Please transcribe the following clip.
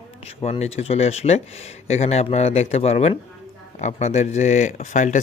সবার নিচে চলে আসলে এখানে আপনারা দেখতে পারবেন আপনাদের যে ফাইলটা।